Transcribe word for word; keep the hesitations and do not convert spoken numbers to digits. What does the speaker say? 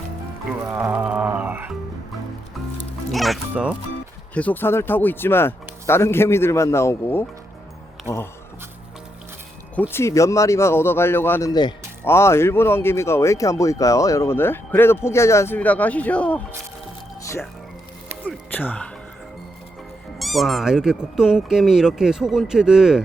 우와, 이거 없어. 계속 산을 타고 있지만 다른 개미들만 나오고, 어. 고치 몇 마리만 얻어가려고 하는데, 아, 일본 왕개미가 왜 이렇게 안 보일까요, 여러분들? 그래도 포기하지 않습니다. 가시죠. 자, 자. 와, 이렇게 곡동혹개미 이렇게 소군체들.